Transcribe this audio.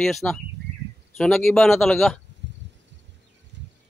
Years na. So nag-iba na talaga.